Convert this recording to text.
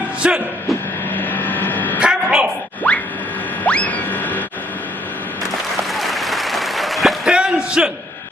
Attention! Cap off! Attention!